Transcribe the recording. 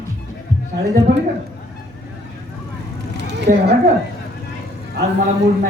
शाळेच्या पलीकडे ते घराकडं. आज मला मूड नाही.